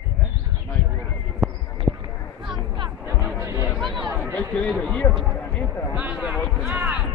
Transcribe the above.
Quel che vedo io, sinceramente, eravamo tre volte.